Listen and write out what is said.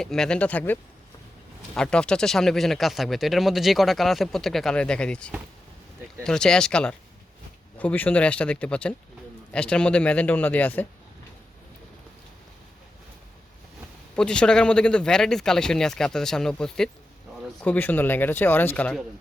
Magenta থাকবে আর টপটা হচ্ছে সামনে পিছনে কাজ থাকবে। তো এটার মধ্যে যে কটা কালার আছে প্রত্যেকটা কালারে দেখা দিচ্ছি। তো হচ্ছে অ্যাশ কালার, খুবই সুন্দর অ্যাশটা দেখতে পাচ্ছেন। অ্যাশটার মধ্যে ম্যাজেন্টা ওড়না দিয়ে আছে। 2500 টাকার মধ্যে কিন্তু ভ্যারাইটিস কালেকশন নিয়ে আজকে আপনাদের সামনে উপস্থিত। খুবই সুন্দর লেহেঙ্গা, এটা হচ্ছে অরেঞ্জ কালার।